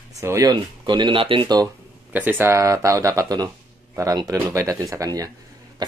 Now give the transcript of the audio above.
So yun, kunin na natin to kasi sa tao dapat to, no. Parang provide natin sa kanya.